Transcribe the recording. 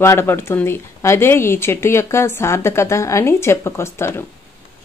వాడబడుతుంది. అదే ఈ చెట్టు యొక్క సార్థకత అని చెప్పుకొస్తారు.